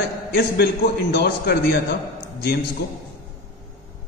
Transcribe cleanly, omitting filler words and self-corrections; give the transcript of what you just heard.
इस बिल को इंडोर्स कर दिया था जेम्स को।